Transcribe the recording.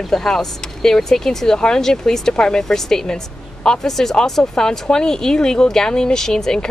The house. They were taken to the Harlingen Police Department for statements. Officers also found 20 illegal gambling machines and